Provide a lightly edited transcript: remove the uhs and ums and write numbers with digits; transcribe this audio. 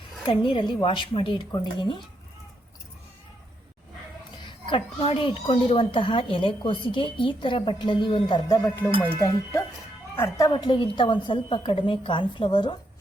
ತಣ್ಣೀರಲ್ಲಿ wash ಮಾಡಿ ಇಟ್ಕೊಂಡಿದ್ದೀನಿ. Cut ಮಾಡಿ ಇಟ್ಕೊಂಡಿರುವಂತಹ ಎಲೆಕೋಸಿಗೆ ಈ ಥರ ಬಟ್ಲಲ್ಲಿ ಒಂದು ಅರ್ಧ ಬಟ್ಲು ಮೈದಾ ಹಿಟ್ಟು, ಅರ್ಧ ಬಟ್ಲಿಗಿಂತ ಒಂದು ಸ್ವಲ್ಪ ಕಡಿಮೆ ಕಾರ್ನ್ಫ್ಲವರು.